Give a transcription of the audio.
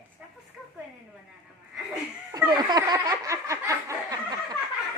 Tapos kukunin mo na naman.